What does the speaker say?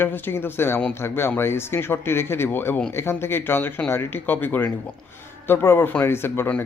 ইন্টারফেসটি কিন্তু সেম এমন থাকবে। আমরা এই স্ক্রিনশটটি রেখে দিব এবং এখান থেকে এই ট্রানজ্যাকশন আইডিটি কপি করে নিব। তারপর আবার ফোনের রিসেট বাটনে।